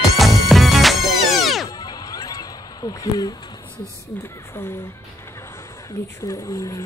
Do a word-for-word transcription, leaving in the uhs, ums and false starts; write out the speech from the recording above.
Okay, this is for literally.